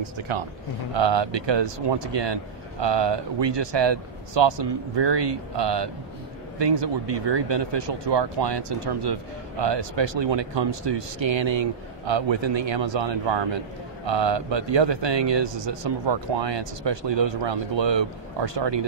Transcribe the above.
To come, because once again, we just saw some very things that would be very beneficial to our clients in terms of, especially when it comes to scanning within the Amazon environment. But the other thing is that some of our clients, especially those around the globe, are starting to